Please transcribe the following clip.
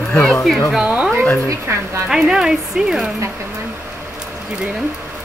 Thank you, John. There's two charms on there. I know, I see them. Second one. Did you read them?